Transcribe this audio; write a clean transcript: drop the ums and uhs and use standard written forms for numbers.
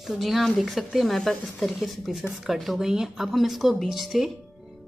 तो जी हाँ, आप देख सकते हैं हमारे पास इस तरीके से पीसेस कट हो गई हैं। अब हम इसको बीच से